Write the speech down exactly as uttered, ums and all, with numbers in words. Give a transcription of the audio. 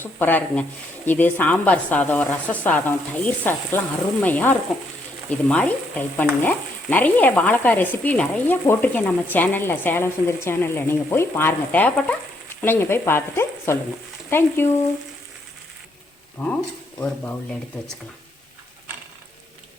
சூப்பராக இருக்குங்க. இது சாம்பார் சாதம், ரச சாதம், தயிர் சாதத்துக்கெல்லாம் அருமையாக இருக்கும். இது மாதிரி ட்ரை பண்ணுங்கள். நிறைய வாழைக்காய் ரெசிபி நிறைய போட்டிருக்கேன் நம்ம சேனலில், சேலம் சுந்தரி சேனலில். நீங்கள் போய் பாருங்கள். தேவைப்பட்டால் நீங்கள் போய் பார்த்துட்டு சொல்லுங்கள். Thank you. ஒரு பவுலில் எடுத்து வச்சுக்கலாம்.